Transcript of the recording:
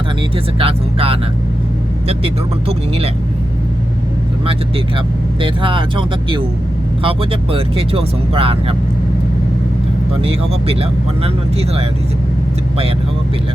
ทางนี้เทศกาลสงกรานต์อ่ะ จะติดรถบรรทุกอย่างนี้แหละ ส่วนมากจะติดครับ แต่ถ้าช่องตะกิ่วเขาก็จะเปิดแค่ช่วงสงกรานต์ครับ ตอนนี้เขาก็ปิดแล้ว วันนั้นวันที่เท่าไหร่วันที่18เขาก็ปิดแล้ว